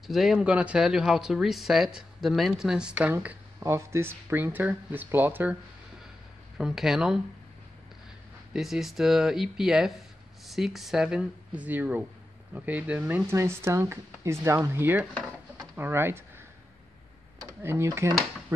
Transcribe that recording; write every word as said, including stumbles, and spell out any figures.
Today I'm gonna tell you how to reset the maintenance tank of this printer, this plotter from Canon. This is the E P F six seven zero. Okay, the maintenance tank is down here, all right, and you can